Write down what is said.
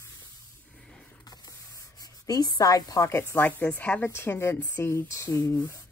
These side pockets like this have a tendency to